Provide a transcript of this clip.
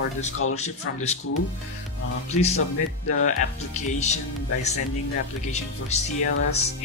The scholarship from the school. Please submit the application by sending the application for CLS.